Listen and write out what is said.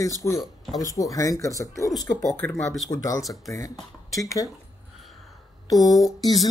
इसको अब इसको हैंग कर सकते हो और उसके पॉकेट में आप इसको डाल सकते हैं, ठीक है। तो इजीली।